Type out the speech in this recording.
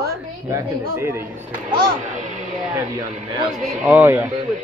Back in the day, they used to really have heavy on the masks. Oh yeah.